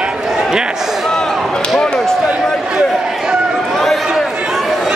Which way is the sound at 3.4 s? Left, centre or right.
Centre.